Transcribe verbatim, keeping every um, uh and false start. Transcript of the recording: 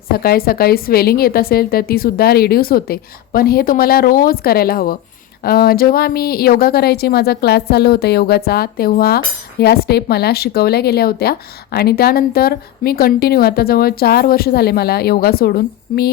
सकाळी सकाळी स्वेलिंग येत असेल तर तीसुद्धा रिड्यूस होते. पण हे तुम्हाला रोज करायला हवं. जेव्हा मी योगा करायची, माझा क्लास चालू होता योगाचा, तेव्हा ह्या स्टेप मला शिकवल्या गेल्या होत्या आणि त्यानंतर मी कंटिन्यू, आता जवळ चार वर्ष झाले मला योगा सोडून मी.